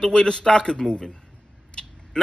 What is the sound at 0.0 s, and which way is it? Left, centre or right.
A man's voice, left.